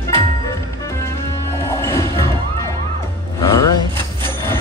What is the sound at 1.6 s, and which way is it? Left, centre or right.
Music, centre.